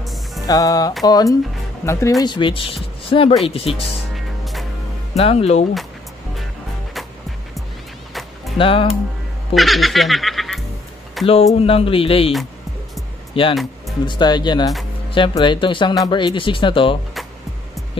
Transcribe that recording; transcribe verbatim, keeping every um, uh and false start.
uh, on ng three-way switch sa number eighty-six ng low na putris yan. Low ng relay. Yan, goods tayo dyan ha. Siyempre, itong isang number eighty-six na to,